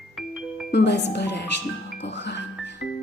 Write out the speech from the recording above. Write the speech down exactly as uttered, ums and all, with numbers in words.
безбережного кохання.